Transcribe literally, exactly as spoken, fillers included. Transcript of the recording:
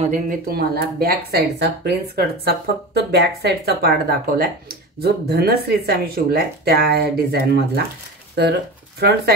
मध्ये मी तुम्हाला बॅक साईडचा प्रिन्स कटचा फक्त बॅक साईडचा पार्ट दाखवलाय, जो धनश्रीचा मी शिवलाय त्या डिझाईन मधला. तर फ्रंट साईड.